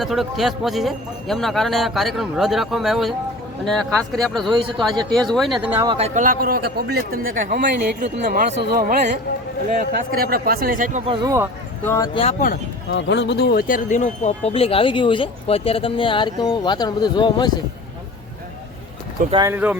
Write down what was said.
થોડુંક ઠેસ પહોંચી છે, એમના કારણે આ કાર્યક્રમ રદ રાખવામાં આવ્યો છે. અને ખાસ કરી આપણે જોઈએ છે તો આજે ટેજ હોય ને, તમે આવા કાંઈ કલાકારો કે પબ્લિક તમને કાંઈ હમાય નહીં એટલું તમને માણસો જોવા મળે છે. એટલે ખાસ કરી આપણે પાછળની સાઈડમાં પણ જુઓ તો ત્યાં પણ ઘણું બધું અત્યારે દીનું પબ્લિક આવી ગયું છે. તો અત્યારે તમને આ રીતનું વાતાવરણ બધું જોવા મળશે. તો કાંઈ નહીં તો.